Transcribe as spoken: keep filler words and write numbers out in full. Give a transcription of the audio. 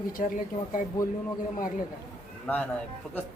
विचारलं किंवा काय बोलून वगैरे मारलं का? नाही नाही, फक्त.